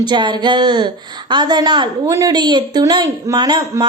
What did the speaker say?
அதனால் உன்னுடைய துணை மன.